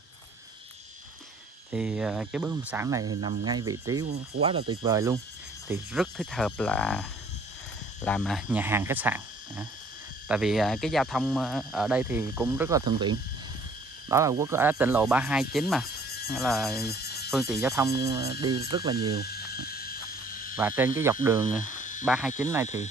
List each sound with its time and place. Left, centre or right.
1.7 s speech: centre
16.8 s neigh: left
17.3 s speech: centre
19.2 s frog: left
20.5 s speech: centre
21.6 s a sound: centre
22.0 s speech: centre